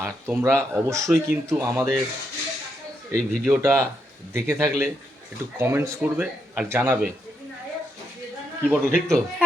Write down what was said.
আর তোমরা অবশ্যই কিন্তু আমাদের এই ভিডিওটা দেখে থাকলে একটু কমেন্টস করবে আর জানাবে। কি বলো, ঠিক তো?